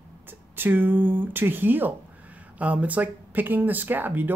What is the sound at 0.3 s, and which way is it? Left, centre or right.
Speech, right.